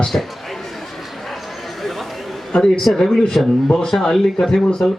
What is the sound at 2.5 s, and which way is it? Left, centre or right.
Speech, left.